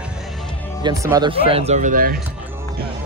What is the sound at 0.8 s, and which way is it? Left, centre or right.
Speech, centre.